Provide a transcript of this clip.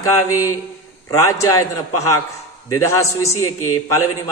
ලංකාවේ රාජ්‍ය ආයතන පහක් 2021 පළවෙනි.